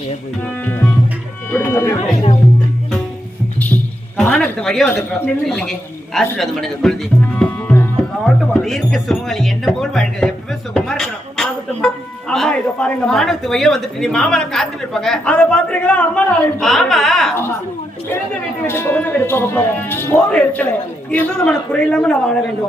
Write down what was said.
கானகத்து வழியா வந்துருக்கோம். இல்லைங்க, ஆசீர்வாதம் பண்ணுங்க குழந்தை. தீர்க்க சுமங்கலி என்ன போல் வாழ்க்கை, எப்பவுமே சுகமா இருக்கணும். ஆகட்டும்மா. அம்மா, இத பாருங்கம்மா. கானகத்து வழியா வந்துட்டு நீ மாமால காத்துட்டு இருப்பாங்க. அத பாத்துறீங்களா? அம்மா நாளை ஆமா. பிறந்த வீட்டு விட்டு புகுந்த வீடு போக போறேன். போற இடத்துல எந்த விதமான குறை இல்லாம நான் வாழ வேண்டும்.